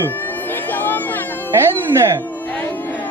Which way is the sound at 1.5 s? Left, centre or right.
Right.